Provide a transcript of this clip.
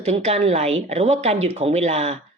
ถึงการไหลหรือว่าการหยุดของเวลา